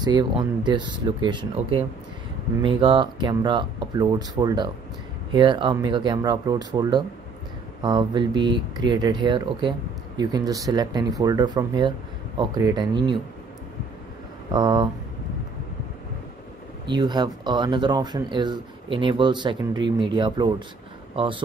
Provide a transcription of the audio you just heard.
Save on this location. Okay, Mega Camera uploads folder. Here a Mega Camera uploads folder will be created here. Okay, you can just select any folder from here or create any new. You have another option is enable secondary media uploads. So